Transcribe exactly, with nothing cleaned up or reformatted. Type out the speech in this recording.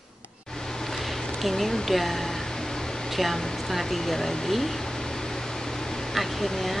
Ini udah jam setengah tiga lagi. Akhirnya.